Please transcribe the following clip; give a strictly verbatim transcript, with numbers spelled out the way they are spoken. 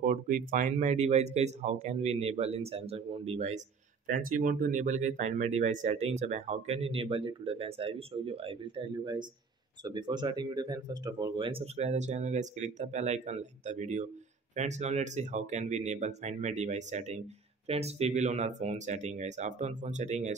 About we find my device guys, how can we enable in Samsung phone device? Friends, you want to enable guys find my device settings, so how can you enable it to the friends? I will show you, I will tell you guys. So before starting video friends, first of all go and subscribe the channel guys, click the bell icon, like the video. Friends, now let's see how can we enable find my device setting. Friends, we will on our phone setting guys. After on phone setting guys,